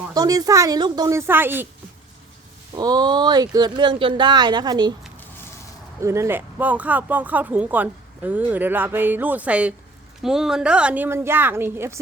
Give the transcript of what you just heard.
ตรงดินทรายนี่ลูกตรงดินทรายอีก โอ้ย เกิดเรื่องจนได้นะคะนี่ เออนั่นแหละ ป้องเข้าป้องเข้าถุงก่อน เออเดี๋ยวเราเอาไปรูดใส่มุ้งนนเด้ออันนี้มันยากนี่ FC.